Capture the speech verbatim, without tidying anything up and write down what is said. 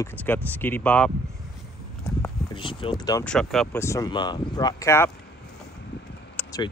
It's got the skiddy bop. I just filled the dump truck up with some uh, rock cap. It's right.